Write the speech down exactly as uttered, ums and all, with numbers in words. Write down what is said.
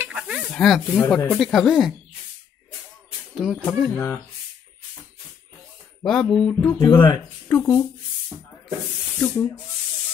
হ্যাঁ, তুমি কটকটি খাবে? তুমি খাবে? না। বাবু টুকু টুকু টুকু।